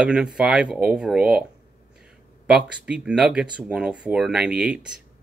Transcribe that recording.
11-5 overall. Bucks beat Nuggets 104-98.